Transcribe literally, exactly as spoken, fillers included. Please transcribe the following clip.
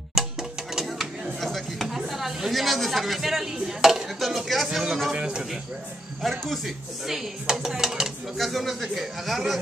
Aquí, hasta aquí. Hasta la línea. Lo llenas de cerveza. La primera línea. Entonces lo que hace uno. A ver, Cusi. Sí, está bien. Lo que hace uno es de que agarra.